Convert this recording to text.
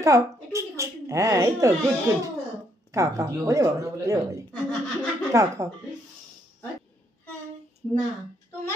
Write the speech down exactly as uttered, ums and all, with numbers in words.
খাও। হ্যাঁ, এই তো, গুড গুড, খাও খাও, ওরে বাবা, ওরে বাবা, খাও খাও। না। তোমার।